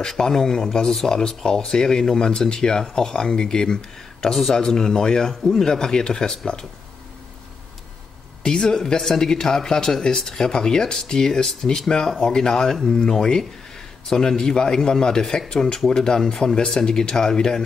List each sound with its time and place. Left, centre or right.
0.2 s speech: centre
4.3 s speech: centre
4.6 s speech: centre
8.4 s speech: centre